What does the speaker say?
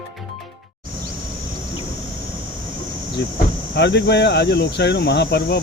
જી હાર્દિકભાઈ, આજે લોકશાહીનું મહાપર્વ.